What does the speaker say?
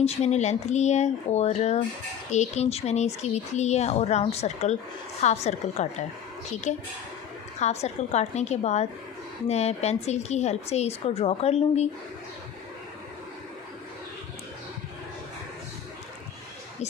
Inch मैंने length ली है और 1 इंच मैंने इसकी विड्थ ली है और round circle half circle काटा है। ठीक है, हाफ सर्कल काटने के बाद मैं पेंसिल की हेल्प से इसको ड्रॉ कर लूँगी। इस